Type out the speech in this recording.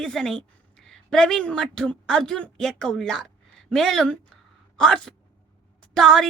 சீசனை பிரவீன் மற்றும் அர்ஜுன் இயக்க உள்ளார். மேலும் ஹாட்ஸ்டாரில்.